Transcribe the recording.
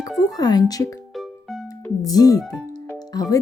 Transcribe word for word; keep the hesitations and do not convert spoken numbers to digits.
Вуханчик. Діти, а ви